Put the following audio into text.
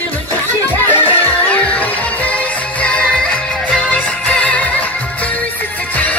춤을 춥시다.